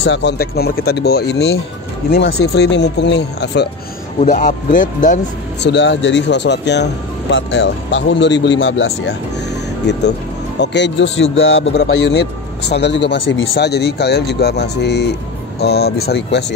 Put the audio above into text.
Bisa kontak nomor kita di bawah ini. Ini masih free nih, mumpung nih udah upgrade dan sudah jadi surat-suratnya plat L tahun 2015 ya gitu. Oke, terus juga beberapa unit standar juga masih bisa, jadi kalian juga masih bisa request.